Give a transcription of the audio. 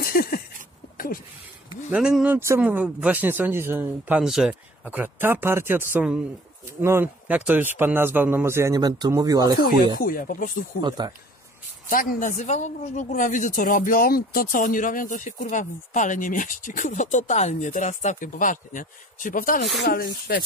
Kurwa. No ale no co mu właśnie sądzi, że pan, że akurat ta partia to są, no jak to już pan nazwał, no może ja nie będę tu mówił, ale chuje. Chuje, po prostu chuje. O tak. Tak nazywam, po prostu kurwa widzę, co robią, to co oni robią, to się kurwa w pale nie mieści, kurwa totalnie, teraz całkiem poważnie, nie? Się powtarzam, kurwa, ale już wiecie.